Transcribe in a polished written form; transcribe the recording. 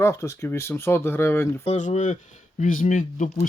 Крафтовські 800 гривень. Але ж ви візьміть, допустимо,